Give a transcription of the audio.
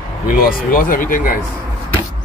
We lost everything, guys.